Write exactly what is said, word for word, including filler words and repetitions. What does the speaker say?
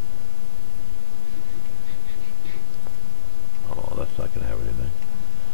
Oh, that's not gonna have anything.